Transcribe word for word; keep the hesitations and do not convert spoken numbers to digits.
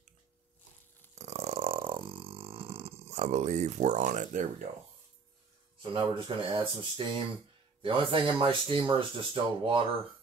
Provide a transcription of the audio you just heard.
Um, I believe we're on it. There we go. So now we're just gonna add some steam. The only thing in my steamer is distilled water.